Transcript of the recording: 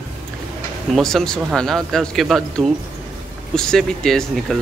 मौसम सुहाना होता है, उसके बाद धूप उससे भी तेज़ निकल।